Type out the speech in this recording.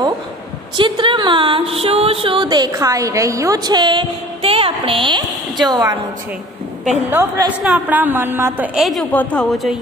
ચિત્રમાં શું શું દેખાઈ રહ્યું છે તે આપણે જોવાનું છે. પહેલો પ્રશ્ન આપણા મનમાં તો એ જ ઊભો થવો જોઈએ.